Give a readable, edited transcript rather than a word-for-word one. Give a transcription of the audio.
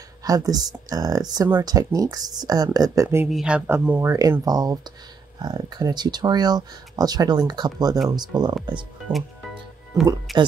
have this similar techniques, but maybe have a more involved kind of tutorial. I'll try to link a couple of those below as well.